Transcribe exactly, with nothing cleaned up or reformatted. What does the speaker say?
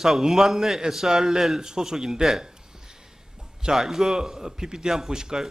우만내 에스알엘 소속인데, 자, 이거 피피티 한번 보실까요?